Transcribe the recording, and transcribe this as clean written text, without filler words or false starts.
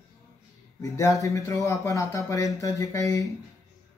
विद्यार्थी मित्रो, आपण आतापर्यंत जे काही